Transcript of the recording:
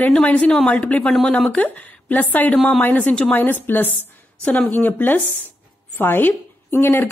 ரெண்டு மைனஸையும் நம்ம மல்டிப்ளை பண்ணும்போது நமக்கு பிளஸ் ஆயிடுமா? Minus into minus plus. So நமக்கு இங்க பிளஸ் 5, இங்க என்ன இருக்கு?